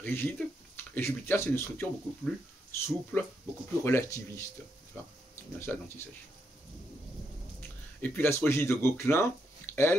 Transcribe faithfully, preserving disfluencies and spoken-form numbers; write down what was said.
Rigide. Et Jupiter, c'est une structure beaucoup plus souple, beaucoup plus relativiste. Enfin, c'est bien ça dont il s'agit. Et puis l'astrologie de Gauquelin, elle,